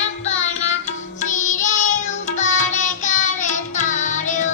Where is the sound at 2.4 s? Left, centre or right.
Left.